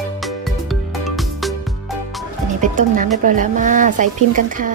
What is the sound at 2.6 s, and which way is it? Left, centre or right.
Speech, right.